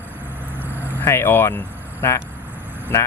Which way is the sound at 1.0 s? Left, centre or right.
Left.